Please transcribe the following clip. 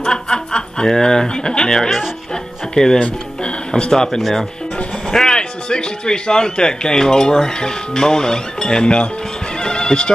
Yeah. Okay then. I'm stopping now. All right, so 63 Sonotech came over, Mona, and it started.